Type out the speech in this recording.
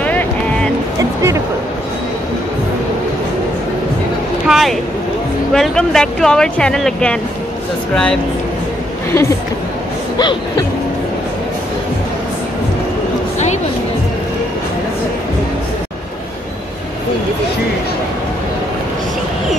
And it's beautiful. Hi, welcome back to our channel again. Subscribe.